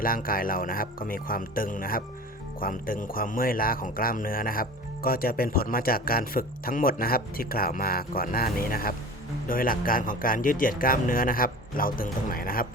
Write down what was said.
ร่างกายเรานะครับ ก็มีความตึงนะครับ ความตึงความเมื่อยล้าของกล้ามเนื้อนะครับ ก็จะเป็นผลมาจากการฝึกทั้งหมดนะครับ ที่กล่าวมาก่อนหน้านี้นะครับ โดยหลักการของการยืดเหยียดกล้ามเนื้อนะครับ เราตึงตรงไหนนะครับ